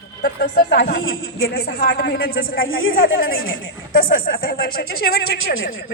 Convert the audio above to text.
तर तसं काहीही गेल्या 6-8 महिन्यात जसं काहीही झालेलं नाहीये, तसंच आता हे वर्षाचे शेवटचे क्षण आहे.